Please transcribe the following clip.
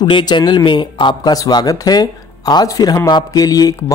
Today channel में आपका स्वागत है। आज फिर हम आपके लिए एक।